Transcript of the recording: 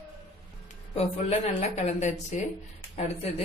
இப்போ ஃபுல்லாக நல்லா கலந்தாச்சு. அடுத்தது.